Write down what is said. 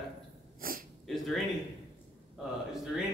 Is there any